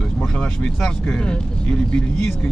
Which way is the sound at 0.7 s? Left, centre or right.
Centre.